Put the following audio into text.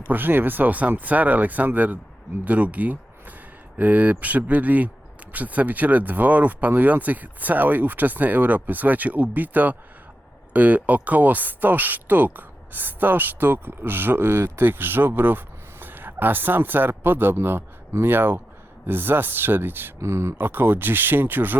Zaproszenie wysłał sam car Aleksander II. Przybyli przedstawiciele dworów panujących całej ówczesnej Europy. Słuchajcie, ubito około 100 sztuk, 100 sztuk tych żubrów, a sam car podobno miał zastrzelić około 10 żubrów.